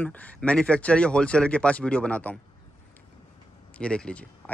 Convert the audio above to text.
Manufacturer या wholesaler के पास video बनाता हूँ। ये देख लीजिए।